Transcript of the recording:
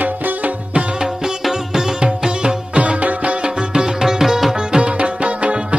(no speech)